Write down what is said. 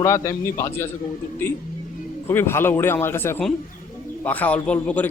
ওড়া তেমনি বাজি আছে কবুতরটি, খুবই ভালো উড়ে আমার কাছে এখন। পাখা অল্প অল্প করে।